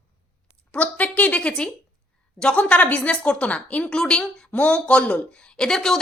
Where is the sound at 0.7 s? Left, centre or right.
Left.